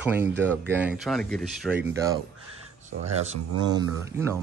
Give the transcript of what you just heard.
Cleaned up, gang. Trying to get it straightened out so I have some room to, you know,